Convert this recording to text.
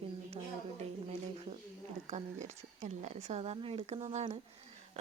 ഇന്നത്തെ ഒരു day in my life എടുക്കാമെന്ന് വിചാരിച്ചു. എല്ലാവരും സാധാരണ എടുക്കുന്നതാണ്.